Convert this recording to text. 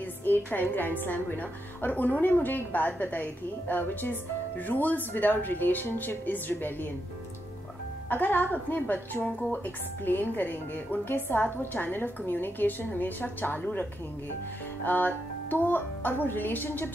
Is 8 time Grand Slam winner, और उन्होंने मुझे एक बात बताई थी, which is rules without relationship is rebellion. अगर आप अपने बच्चों को एक्सप्लेन करेंगे, उनके साथ वो channel of communication हमेशा चालू रखेंगे, तो और वो रिलेशनशिप।